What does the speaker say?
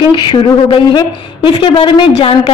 शुरू हो गई है। इसके बारे में जानकारी।